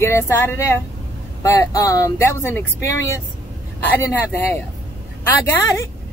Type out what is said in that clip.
Get us out of there. But that was an experience I didn't have to have. I got it.